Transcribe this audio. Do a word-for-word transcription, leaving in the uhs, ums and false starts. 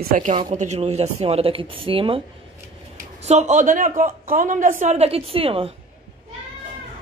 Isso aqui é uma conta de luz da senhora daqui de cima. Só, ô, Daniel, qual, qual o nome da senhora daqui de cima?